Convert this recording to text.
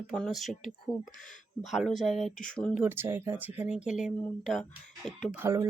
পর্ণশ্রী একটি খুব ভালো জায়গা, একটি সুন্দর জায়গা, যেখানে গেলে মনটা একটু ভালো।